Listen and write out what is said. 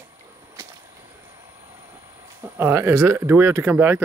Is it? Do we have to come back?